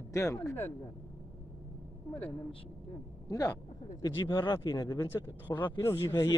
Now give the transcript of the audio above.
قدامك. لا لا، ما هنا ماشي قدامي. لا، كتجيبها الرافينه. دابا انت كتدخل الرافينه وتجيبها هي.